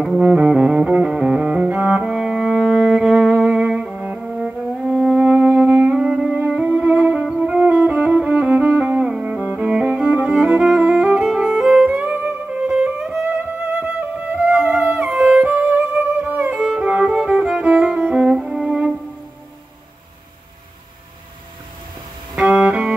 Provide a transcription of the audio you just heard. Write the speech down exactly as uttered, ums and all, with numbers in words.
(no speech)